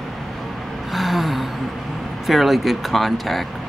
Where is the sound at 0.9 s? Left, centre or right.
Centre.